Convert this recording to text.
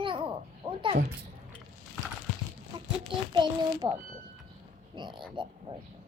ওটা পাখিটি পেনেও পাবো না, এই দেখো।